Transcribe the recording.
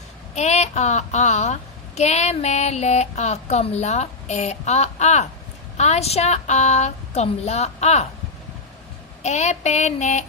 ए आ आ, कै मैं ले आ कमला, ए आ आ, आशा आ कमला आ। ए पे न।